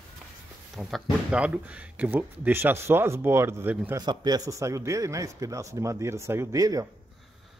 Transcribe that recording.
Então tá cortado, que eu vou deixar só as bordas dele. Então essa peça saiu dele, né? Esse pedaço de madeira saiu dele, ó.